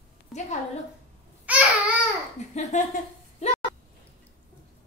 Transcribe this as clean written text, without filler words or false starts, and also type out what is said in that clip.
ये खा लो, लो। लो।